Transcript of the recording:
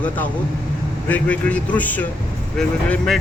बघत आहोत. वेगवेगळी दृश्य, वेगवेगळे.